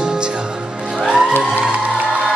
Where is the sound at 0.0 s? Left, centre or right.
Right.